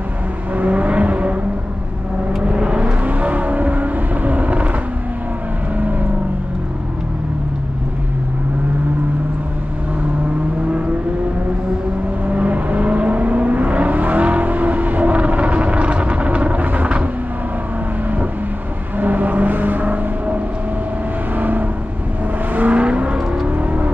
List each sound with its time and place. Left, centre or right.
0.6 s vehicle: right
2.4 s vehicle: right
12.3 s vehicle: right
18.9 s vehicle: right
21.4 s vehicle: right
22.8 s vehicle: right